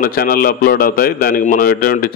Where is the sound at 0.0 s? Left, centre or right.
Left.